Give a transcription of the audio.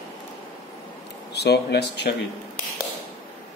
So let's check it.